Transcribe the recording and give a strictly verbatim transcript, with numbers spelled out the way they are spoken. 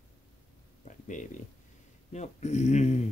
But maybe. Nope.